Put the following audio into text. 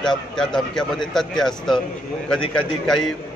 त्या धमक्यामध्ये तथ्य असतं, कधी कधी काही.